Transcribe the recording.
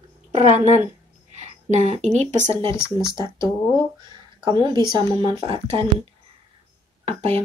Peranan. Nah, ini pesan dari semesta tuh, kamu bisa memanfaatkan apa yang